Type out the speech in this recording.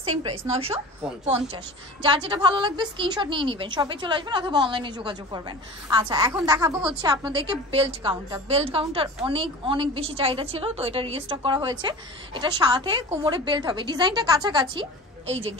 Same price 950। যার যেটা ভালো লাগবে স্ক্রিনশট নিয়ে নেবেন, শপে চলে আসবেন অথবা অনলাইনে যোগাযোগ করবেন। আচ্ছা, এখন দেখাবো হচ্ছে আপনাদেরকে belt counter. Belt counter অনেক অনেক বেশি চাহিদা ছিল, তো এটা রিস্টক করা হয়েছে। এটা সাথে কোমরে বেল্ট হবে, ডিজাইনটা কাছাকাছি। এই যে।